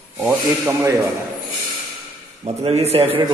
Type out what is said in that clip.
और एक कमरा ये वाला, मतलब ये सेपरेट।